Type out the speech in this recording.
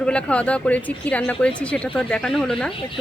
দুপুরবেলা খাওয়া দাওয়া করেছি, কি রান্না করেছি সেটা তো আর দেখানো হলো না, একটু।